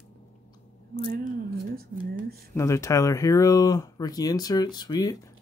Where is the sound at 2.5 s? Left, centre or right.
Centre.